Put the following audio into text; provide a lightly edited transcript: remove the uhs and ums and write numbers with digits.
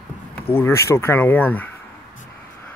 Oh, they're still kind of warm.